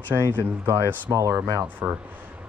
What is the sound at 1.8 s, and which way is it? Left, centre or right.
Speech, right.